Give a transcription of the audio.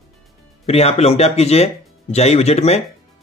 फिर यहाँ पे लॉन्ग टैप कीजिए, जाइए विजेट में।